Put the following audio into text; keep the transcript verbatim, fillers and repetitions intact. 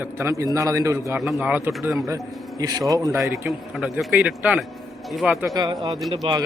എത്തണം. ഇന്നാണ് അതിന്റെ ഉദ്ഘാടനം. നാളെ തൊട്ടിട്ട് നമ്മുടെ ഈ ഷോ ഉണ്ടായിരിക്കും. കണ്ടോ, ഇതൊക്കെ ഇരുട്ടാണ്. ഈ ഭാഗത്തൊക്കെ അതിന്റെ ഭാഗം.